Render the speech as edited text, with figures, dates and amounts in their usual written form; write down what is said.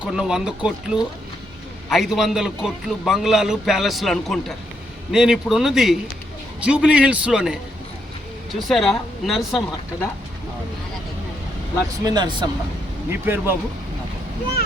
కొన్న 100 కోట్లు, 500 కోట్లు బంగ్లాలు, ప్యాలెస్లు అనుకుంటారు. నేను ఇప్పుడు ఉన్నది జూబ్లీ హిల్స్లోనే. చూసారా, నరసమ్మ కదా, లక్ష్మీ నరసమ్మ. నీ పేరు బాబు?